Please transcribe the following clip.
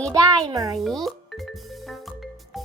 ได้ไหม